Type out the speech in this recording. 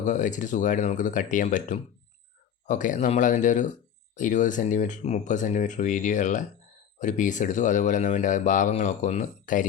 വെച്ചിട്ട് സുഖമായിട്ട് നമുക്കിത് കട്ട് ചെയ്യാൻ പറ്റും. ഓക്കെ, നമ്മളതിന്റെ ഒരു 20 സെൻറ്റിമീറ്റർ 30 സെൻറ്റിമീറ്റർ വീതിയുള്ള ഒരു പീസ് എടുത്തു. അതുപോലെ തന്നെ അതിന്റെ ഭാഗങ്ങളൊക്കെ ഒന്ന്.